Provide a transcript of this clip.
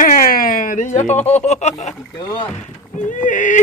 Đi vô. Chưa.